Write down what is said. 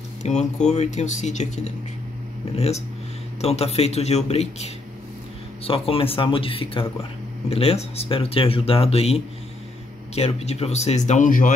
Tem o Uncover e tem o Cydia aqui dentro, beleza? Então tá feito o jailbreak. Só começar a modificar agora, beleza? Espero ter ajudado aí. Quero pedir para vocês dar um joinha.